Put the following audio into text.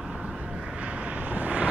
(no speech)